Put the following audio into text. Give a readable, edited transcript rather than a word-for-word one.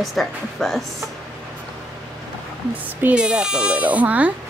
Starting to fuss. Speed it up a little, huh?